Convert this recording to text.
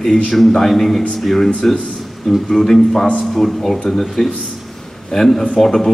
Asian dining experiences, including fast food alternatives and affordable.